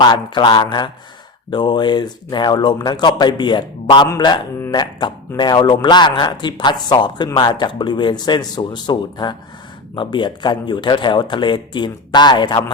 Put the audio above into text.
ปานกลางฮะ โดยแนวลมนั้นก็ไปเบียดบัมและกับแนวลมล่างฮะที่พัดสอบขึ้นมาจากบริเวณเส้นศูนย์สูตรฮะ มาเบียดกันอยู่แถวแถวทะเลจีนใต้ทำ